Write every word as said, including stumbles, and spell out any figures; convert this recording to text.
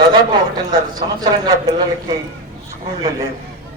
దాదాపు ఒకటిన్నర సంవత్సరంగా పిల్లలకి స్కూళ్ళు లేవు.